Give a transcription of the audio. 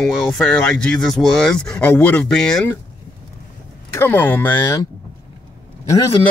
Welfare like Jesus was or would have been. Come on, man. And here's another.